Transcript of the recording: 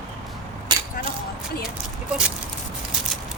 Sana all. Ano yan? Because.